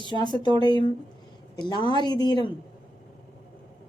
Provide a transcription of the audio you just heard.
വിശ്വാസത്തോടെയും എല്ലാ രീതിയിലും.